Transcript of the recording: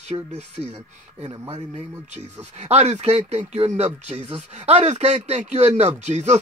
Sure this season in the mighty name of Jesus. I just can't thank you enough, Jesus. I just can't thank you enough, Jesus.